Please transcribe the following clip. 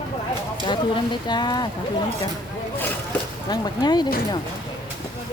สาธุน้ำเด้อจ้า สาธุน้ำกัน ลังบักใหญ่เด้อพี่น้อง